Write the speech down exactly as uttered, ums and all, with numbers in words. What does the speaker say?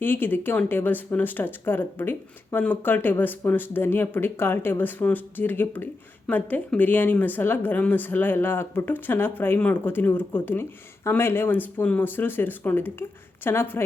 ಈಗ ಇದಕ್ಕೆ ಒಂದು ಟೇಬಲ್ ಸ್ಪೂನಷ್ಟು ಅಚ್ಕಾರದ ಪುಡಿ, ಒಂದು ಮುಕ್ಕಾಲು ಟೇಬಲ್ ಸ್ಪೂನಷ್ಟು ಧನಿಯಾ ಪುಡಿ, ಕಾಲು ಟೇಬಲ್ ಸ್ಪೂನಷ್ಟು ಜೀರಿಗೆ ಪುಡಿ ಮತ್ತು ಬಿರಿಯಾನಿ ಮಸಾಲ, ಗರಂ ಮಸಾಲ ಎಲ್ಲ ಹಾಕ್ಬಿಟ್ಟು ಚೆನ್ನಾಗಿ ಫ್ರೈ ಮಾಡ್ಕೋತೀನಿ, ಹುರ್ಕೋತೀನಿ. ಆಮೇಲೆ ಒಂದು ಸ್ಪೂನ್ ಮೊಸರು ಸೇರಿಸ್ಕೊಂಡಿದ್ದಕ್ಕೆ ಚೆನ್ನಾಗಿ ಫ್ರೈ.